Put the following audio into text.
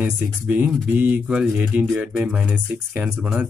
6b, b equal 18 divided by minus 6, cancel பண்ணால்.